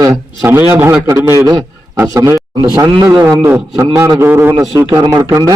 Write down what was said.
ಸಮಯ ಬಹಳ ಕಡಿಮೆ ಇದೆ. ಆ ಸಮಯ ಒಂದು ಸಣ್ಣದ ಒಂದು ಸನ್ಮಾನ ಗೌರವವನ್ನು ಸ್ವೀಕಾರ ಮಾಡ್ಕೊಂಡ.